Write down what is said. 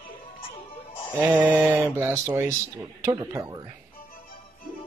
And Blastoise, Turtle Power.